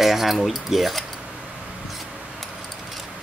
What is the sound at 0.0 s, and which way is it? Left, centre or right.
Speech, centre.